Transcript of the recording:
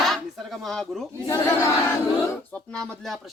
Nisarga Mahaguru स्वप्नामधल्या.